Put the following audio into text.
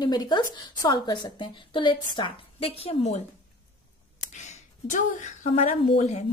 Numericals solve कर सकते हैं। तो let's start. देखिए मोल, जो हमारा मोल है,